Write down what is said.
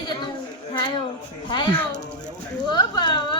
হ্যাঁ ও, হ্যাঁ ও বাবা।